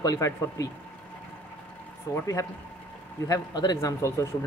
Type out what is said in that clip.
Qualified for pre. So what will happen? You have other exams also, students.